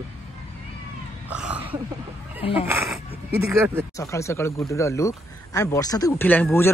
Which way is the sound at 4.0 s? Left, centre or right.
Centre.